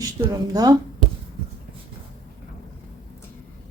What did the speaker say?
Durumda.